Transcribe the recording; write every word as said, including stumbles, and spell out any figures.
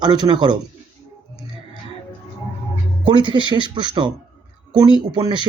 আলোচনা করো। কোনি থেকে শেষ প্রশ্ন, কোনি উপন্যাসের।